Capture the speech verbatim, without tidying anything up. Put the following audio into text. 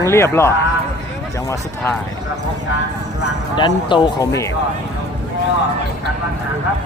เรียบร้อย จังหวะสุดท้าย ดันโตเขาเมฆ